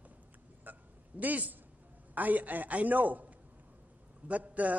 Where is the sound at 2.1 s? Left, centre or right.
Right.